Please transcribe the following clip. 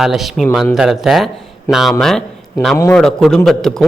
மகாலட்சுமி மந்திரத்தை நாம் நம்மளோட குடும்பத்துக்கும்.